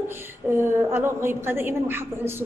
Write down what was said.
Alors يبقى دائما محافظ على السلوك.